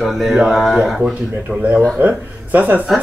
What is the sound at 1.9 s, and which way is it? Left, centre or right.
Speech, right.